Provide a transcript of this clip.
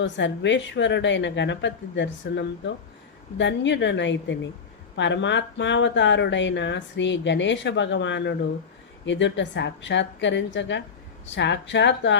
సర్వేశ్వరుడైన గణపతి దర్శనంతో ధన్యుడనైతిని. పరమాత్మావతారుడైన శ్రీ గణేశ భగవానుడు ఎదుట సాక్షాత్కరించగా సాక్షాత్.